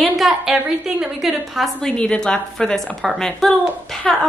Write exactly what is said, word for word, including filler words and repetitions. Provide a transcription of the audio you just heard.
And got everything that we could have possibly needed left for this apartment. Little pat